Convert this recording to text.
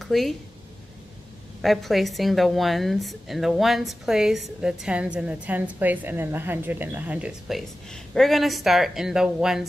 By placing the ones in the ones place, the tens in the tens place, and then the hundred in the hundreds place. We're going to start in the ones.